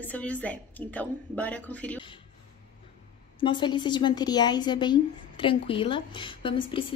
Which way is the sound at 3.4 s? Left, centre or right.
Centre.